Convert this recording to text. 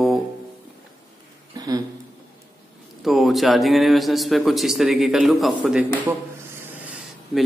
तो charging animation पे कुछ इस तरीके का लुक आपको देखने को मिल।